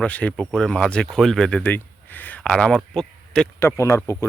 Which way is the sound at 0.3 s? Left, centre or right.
Centre.